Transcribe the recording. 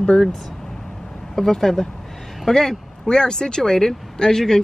Birds of a feather. Okay, we are situated, as you can